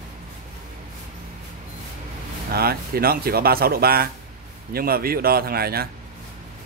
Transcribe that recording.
Đấy, thì nó cũng chỉ có 36 độ 3. Nhưng mà ví dụ đo thằng này nhá.